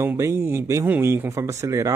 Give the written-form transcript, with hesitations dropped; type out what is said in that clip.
Bem, bem ruim, conforme acelerava.